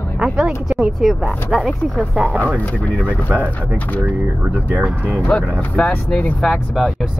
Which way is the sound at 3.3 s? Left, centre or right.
Right.